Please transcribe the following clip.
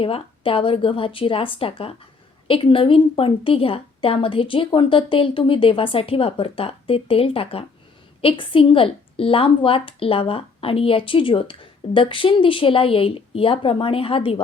ठेवा, त्यावर गव्हाची रास टाका. एक नवीन पणती घ्या, त्यामध्ये जे कोणतं तेल तुम्ही देवासाठी वापरता ते तेल टाका. एक सिंगल लांब वात लावा आणि याची ज्योत दक्षिण दिशेला येईल याप्रमाणे हा दिवा.